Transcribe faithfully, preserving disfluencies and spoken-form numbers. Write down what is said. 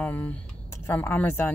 Um, from Amazon.